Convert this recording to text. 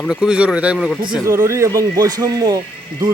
আমরা খুবই জরুরি তাই মনে করতেছেন? খুবই জরুরি এবং বৈষম্য দূর।